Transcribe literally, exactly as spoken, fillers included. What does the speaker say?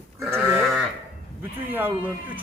Üçü de, bütün yavruların üçü.